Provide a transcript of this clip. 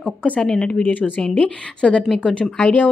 ఒక్కసారి నిన్నటి వీడియో చూసేయండి, సో that మీకు కొంచెం ఐడియా.